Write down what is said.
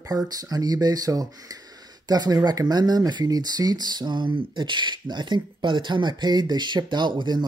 Parts on eBay, so definitely recommend them if you need seats. I think by the time I paid, they shipped out within